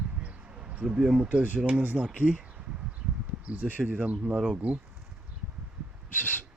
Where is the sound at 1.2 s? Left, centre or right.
Right.